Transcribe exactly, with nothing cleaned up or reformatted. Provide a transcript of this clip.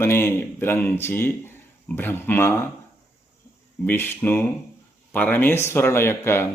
విరంచి బ్రహ్మ, విష్ణు, పరమేశ్వరుల యొక్క.